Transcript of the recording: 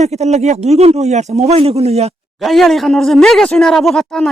কিতার লাগি 1-2 ঘন্টা অইয়া আছে মোবাইল এগু লইয়া। গাইয়ালি খানোর যে নে গেছইন আর আবো পাত্তা নাই।